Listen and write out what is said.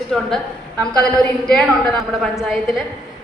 ഉണ്ട്. നമുക്കതിലൊരു ഇന്റേൺ ഉണ്ട് നമ്മുടെ പഞ്ചായത്തിൽ.